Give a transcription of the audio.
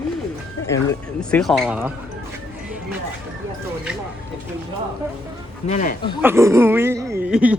เออซื้อของเหรอ นี่แหละ อุ้ย